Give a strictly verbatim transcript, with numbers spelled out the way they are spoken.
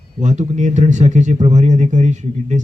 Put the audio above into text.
वाहतूक नियंत्रण शाखेचे प्रभारी अधिकारी श्री गिड्डे.